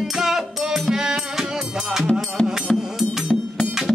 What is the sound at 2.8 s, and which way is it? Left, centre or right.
Music, centre.